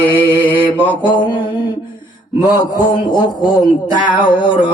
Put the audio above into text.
บ่คงอกคงเต้า